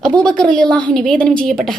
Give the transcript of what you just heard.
അബൂബക്കർ റളിയല്ലാഹു നിവേദനം ചെയ്യപ്പെട്ട.